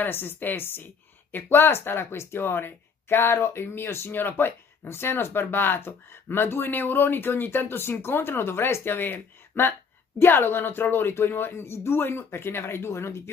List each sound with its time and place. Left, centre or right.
0.0 s speech: left